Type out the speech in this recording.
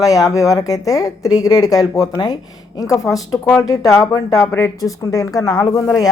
50 వరకు అయితే 3 గ్రేడ్ కాయలు పోతున్నాయి. ఇంకా first quality top and top rate చూసుకుంటే కనుక 400.